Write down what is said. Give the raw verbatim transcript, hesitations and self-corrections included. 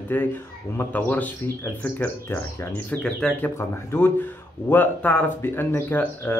وما تطورش في الفكر تاعك، يعني الفكر تاعك يبقى محدود، وتعرف بأنك.